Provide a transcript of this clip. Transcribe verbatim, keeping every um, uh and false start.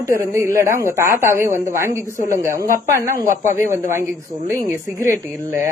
இருந்து இல்லடா உங்க தாத்தாவே வந்து வாங்கிக்க சொல்லுங்க, உங்க அப்பா என்ன உங்க அப்பாவே வந்து வாங்கிக்க சொல்லு, இங்க சிகரெட் இல்ல.